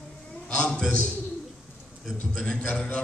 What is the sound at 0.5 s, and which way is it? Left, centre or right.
Speech, left.